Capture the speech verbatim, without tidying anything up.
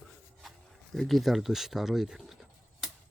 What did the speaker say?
애기 다루듯이 다뤄야 됩니다.